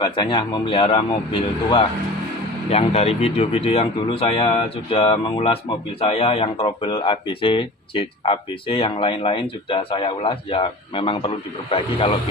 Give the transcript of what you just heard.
Bacanya memelihara mobil tua. Yang dari video-video yang dulu saya sudah mengulas mobil saya yang trouble ABC, J ABC, yang lain-lain sudah saya ulas ya, memang perlu diperbaiki kalau.